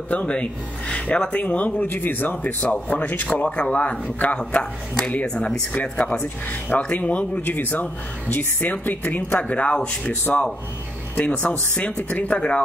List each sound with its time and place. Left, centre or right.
0.1 s speech: left
1.9 s speech: left
3.4 s speech: left
5.7 s speech: left
9.4 s speech: left